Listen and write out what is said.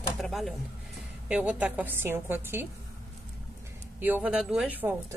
Tá trabalhando. Eu vou tá com a 5 aqui. E eu vou dar duas voltas.